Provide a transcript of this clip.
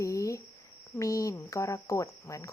มีน กรกฎเหมือน